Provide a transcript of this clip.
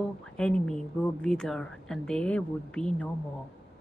enemy will wither and they would be no more.